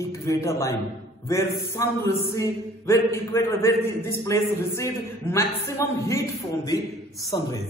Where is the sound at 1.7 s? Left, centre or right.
Centre.